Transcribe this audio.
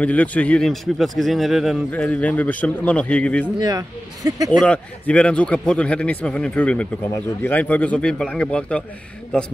Wenn die Lützel hier den Spielplatz gesehen hätte, dann wären wir bestimmt immer noch hier gewesen. Ja. Oder sie wäre dann so kaputt und hätte nichts mehr von den Vögeln mitbekommen. Also die Reihenfolge ist auf jeden Fall angebrachter, dass